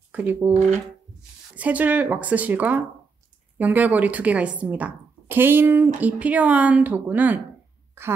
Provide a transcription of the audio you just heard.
그리고 세 줄 왁스실과 연결고리 두 개가 있습니다. 개인이 필요한 도구는